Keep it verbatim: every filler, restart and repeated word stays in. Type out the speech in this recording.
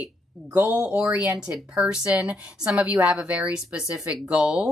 Goal-oriented person. Some of you have a very specific goal.